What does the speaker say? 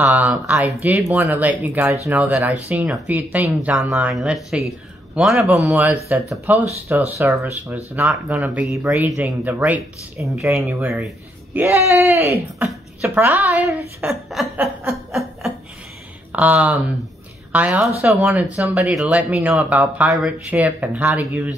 I did want to let you guys know that I seen a few things online. Let's see. One of them was that the Postal Service was not going to be raising the rates in January. Yay! Surprise! I also wanted somebody to let me know about Pirate Ship and how to use